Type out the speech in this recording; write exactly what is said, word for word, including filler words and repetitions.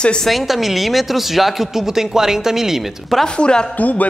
sessenta milímetros, já que o tubo tem quarenta milímetros. Para furar tubo é